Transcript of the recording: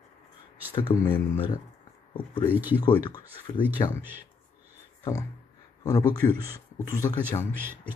Hiç takılmayın bunlara. Hop, buraya 2'yi koyduk. 0'da 2 almış. Tamam. Sonra bakıyoruz. 30'da kaç almış?